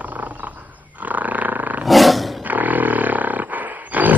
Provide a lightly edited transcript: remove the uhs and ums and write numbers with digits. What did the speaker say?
(no speech)